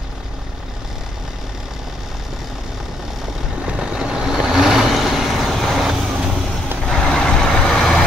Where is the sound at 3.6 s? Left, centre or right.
Centre.